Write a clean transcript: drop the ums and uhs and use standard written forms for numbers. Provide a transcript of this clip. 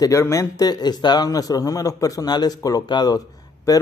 Anteriormente estaban nuestros números personales colocados, pero